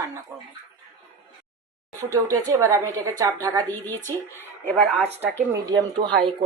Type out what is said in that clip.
রান্না করব। ফুটে উঠেছে। এবার আমি এটাকে চাপ ঢাকা দিয়ে দিয়েছি। এবার আঁচটাকে medium to high.